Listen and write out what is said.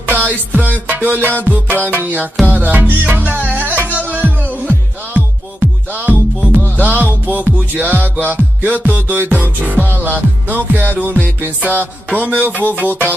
Tá estranho e olhando pra minha cara. E onda é essa, meu irmão? Dá um pouco, dá um pouco, dá um pouco de água, que eu tô doidão de bala. Não quero nem pensar como eu vou voltar.